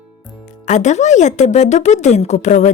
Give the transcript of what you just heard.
А давай я тебе до будинку проведу.